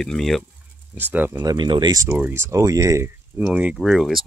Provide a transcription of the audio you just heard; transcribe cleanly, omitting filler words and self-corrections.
Hitting me up and stuff and let me know their stories. Oh yeah, we gonna get grilled. It's